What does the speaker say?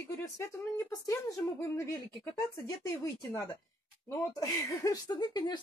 Говорю, Света, ну не постоянно же мы будем на велике кататься, где-то и выйти надо. Но вот штаны, конечно,